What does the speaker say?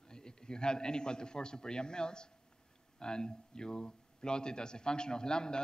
If you had n equal to 4 super Yang-Mills, and you plot it as a function of lambda,